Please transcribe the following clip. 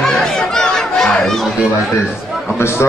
Alright, we're gonna do it like this. I'm gonna start.